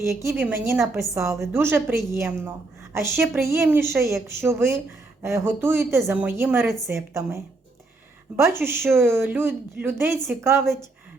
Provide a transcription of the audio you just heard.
Які ви мені написали. Дуже приємно. А ще приємніше, якщо ви готуєте за моїми рецептами. Бачу, що людей цікавить.